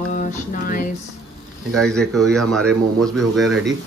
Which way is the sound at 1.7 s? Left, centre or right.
Centre.